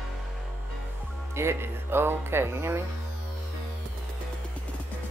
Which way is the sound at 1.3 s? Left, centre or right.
Right.